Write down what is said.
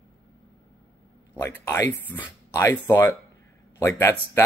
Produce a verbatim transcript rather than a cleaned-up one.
Like, I, th- I thought, like, that's, that.